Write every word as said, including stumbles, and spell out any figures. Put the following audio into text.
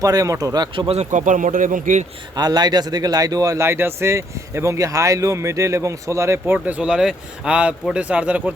কপারের মোটর, একশো percent copper motor এবং কি আর লাইট আছে, দেখে লাইট লাইট আছে এবং কি high, লো, মিডল এবং সোলারে পোর্ট, সোলারে পোর্টে চার্জার করতে।